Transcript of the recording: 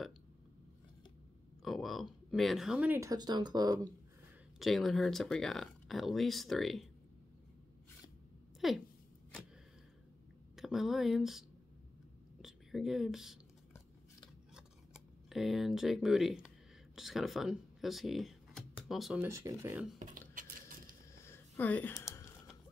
Oh well. Man, how many Touchdown Club Jalen Hurts have we got? At least 3. Hey. Got my Lions. Jahmyr Gibbs. And Jake Moody. Which is kind of fun because I'm also a Michigan fan. All right.